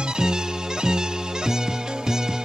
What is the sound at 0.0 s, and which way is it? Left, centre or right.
Music, right.